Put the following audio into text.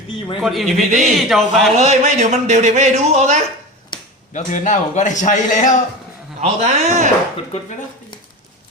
กด Infinity จบไป เอาเลยไม่เดี๋ยวมันเดี๋ยวเด็กไม่ได้ดูเอานะ เดี๋ยว turn หน้าผมก็ได้ใช้แล้ว เอานะ กดไปนะ